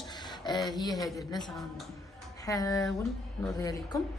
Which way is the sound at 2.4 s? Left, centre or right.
Centre.